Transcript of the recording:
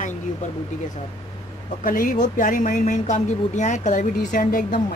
आएंगी ऊपर बूटी के साथ। और कलर भी बहुत प्यारी महीन महीन काम की बूटियाँ हैं, कलर भी डिसेंट है एकदम।